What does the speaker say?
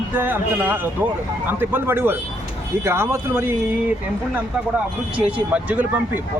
అంత ఇబ్బంది పడేవారు. ఈ గ్రామస్తులు మరి ఈ టెంపుల్ని అంతా కూడా అభివృద్ధి చేసి మజ్జిగలు పంపి.